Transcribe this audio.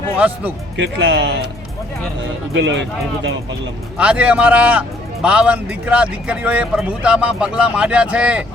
અસ્તુ. કેટલા ઉગેલોએ પ્રભુતામાં પગલાં? આજે અમારા 52 દીકરા દીકરીઓએ પ્રભુતામાં પગલાં માંડ્યા છે.